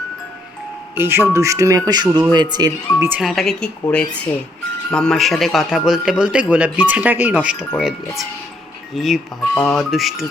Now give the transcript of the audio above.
এইসব দুষ্টুমি এখন শুরু হয়েছে। বিছানাটাকে কি করেছে, মাম্মার সাথে কথা বলতে বলতে গোলাপ বিছানাটাকেই নষ্ট করে দিয়েছে। ই বাবা, দুষ্টু।